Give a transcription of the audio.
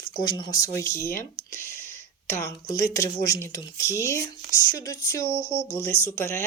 В кожного своє. Так, були тривожні думки щодо цього, були суперечки.